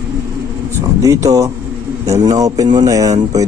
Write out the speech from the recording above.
So dito, dahil na-open mo na yan, pwede